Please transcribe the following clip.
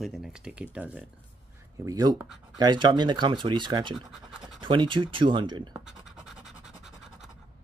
The next ticket does it. Here we go. Guys, drop me in the comments. What are you scratching? 22, 200.